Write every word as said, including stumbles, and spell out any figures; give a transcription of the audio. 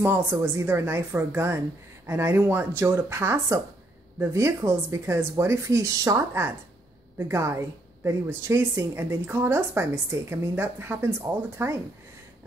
Small, so it was either a knife or a gun. And I didn't want Joe to pass up the vehicles because what if he shot at the guy that he was chasing and then he caught us by mistake? I mean, that happens all the time.